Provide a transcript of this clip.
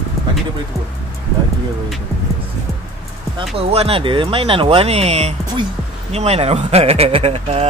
Bagi dia boleh turun. Bagi dia boleh turun. Tak apa, Wan ada. Mainan Wan ni. Ni mainan Wan.